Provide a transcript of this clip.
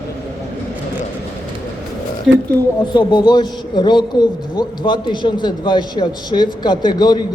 Tytuł Osobowość Roku 2023 w kategorii.